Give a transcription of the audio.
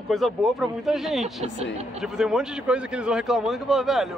Coisa boa pra muita gente. Sim. Tipo, tem um monte de coisa que eles vão reclamando que eu falo, velho,